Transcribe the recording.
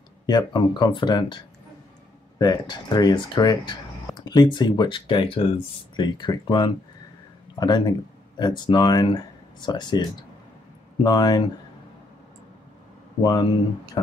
Yep, I'm confident that 3 is correct. Let's see which gate is the correct one. I don't think it's 9, so I said 9, 1, can't.